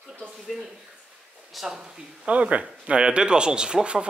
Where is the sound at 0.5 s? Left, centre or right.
Centre.